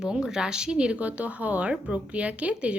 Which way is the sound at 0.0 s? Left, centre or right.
Centre.